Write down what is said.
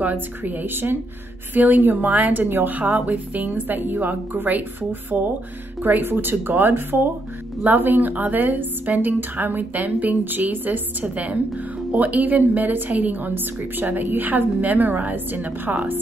God's creation, filling your mind and your heart with things that you are grateful for, grateful to God for, loving others, spending time with them, being Jesus to them, or even meditating on scripture that you have memorized in the past.